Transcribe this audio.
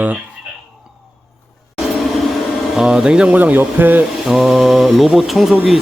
냉장고장 옆에 로봇 청소기.